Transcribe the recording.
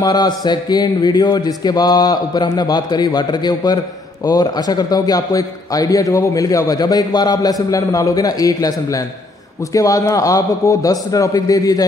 हमारा second video, जिसके बाद ऊपर हमने बात करी वाटर के ऊपर, और आशा करता हूँ कि आपको एक आइडिया जो है वो मिल गया होगा। जब एक बार आप लेसन प्लान बना लोगे ना, एक लेसन प्लान, उसके बाद ना आपको 10 टॉपिक दे दिए जाए।